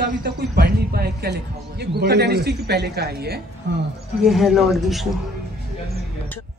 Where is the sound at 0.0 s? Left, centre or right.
Right.